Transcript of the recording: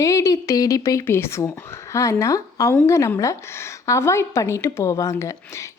தேடி தேடி போய் பேசுவோம். ஆனால் அவங்க நம்மளை அவாய்ட் பண்ணிட்டு போவாங்க.